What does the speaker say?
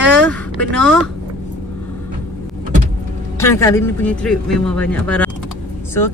Penuh. Kali ni punya trip memang banyak barang. So.